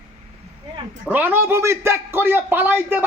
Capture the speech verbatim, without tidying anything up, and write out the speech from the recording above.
রণভূমি ত্যাগ করিয়া পালাইতে।